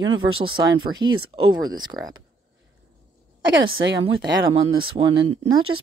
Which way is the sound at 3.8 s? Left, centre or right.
Right.